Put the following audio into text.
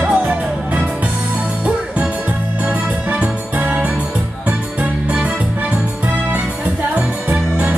Chau, chau.